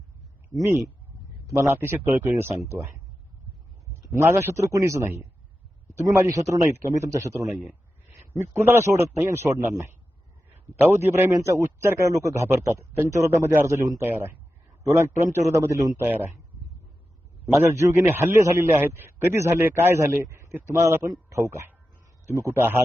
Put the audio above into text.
मी तुम्हाला अतिशय कळकळीने सांगतो आहे, माझा शत्रू कुणीच नाही. तुम्ही माझे शत्रू नाहीत किंवा मी तुमचा शत्रू नाही आहे. मी कुणाला सोडत नाही आणि सोडणार नाही. दाऊद इब्राहिम यांचा उच्चार करायला लोक घाबरतात, त्यांच्या विरोधामध्ये अर्ज लिहून तयार आहे. डोनाल्ड ट्रम्पच्या विरोधामध्ये लिहून तयार आहे. माझ्या जीवघेणे हल्ले झालेले आहेत, कधी झाले, काय झाले ते तुम्हाला पण ठाऊक आहे. तुम्ही कुठं आहात?